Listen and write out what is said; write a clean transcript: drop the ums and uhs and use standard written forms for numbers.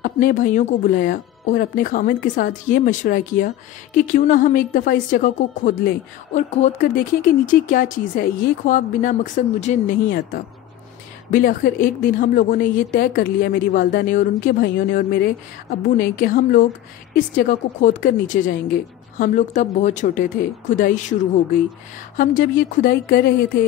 अपने भाइयों को बुलाया और अपने खाविंद के साथ ये मशवरा किया कि क्यों ना हम एक दफ़ा इस जगह को खोद लें और खोद कर देखें कि नीचे क्या चीज़ है। ये ख्वाब बिना मकसद मुझे नहीं आता। बिलाखिर एक दिन हम लोगों ने ये तय कर लिया, मेरी वालदा ने और उनके भाइयों ने और मेरे अब्बू ने, कि हम लोग इस जगह को खोद कर नीचे जाएंगे। हम लोग तब बहुत छोटे थे। खुदाई शुरू हो गई। हम जब ये खुदाई कर रहे थे।